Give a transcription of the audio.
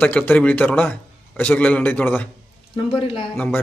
ಕೆಡ್ತಾರೆ ಬೀಳ್ತಾರ ನೋಡ. ಅಶೋಕ್ ಲೇಲ್ಯಾಂಡ್ ಐತಿ ನೋಡ್ದ. ನಂಬರ್ ಇಲ್ಲ. ನಂಬರ್.